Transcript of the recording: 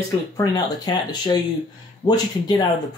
Basically printing out the cat to show you what you can get out of the